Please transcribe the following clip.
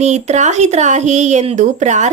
ತ್ರಾಹಿ ತ್ರಾಹಿ ಎಂದು.